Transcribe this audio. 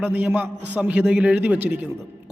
നിയമ സംഹിതയിൽ എഴുതി വച്ചിരിക്കുന്നത്.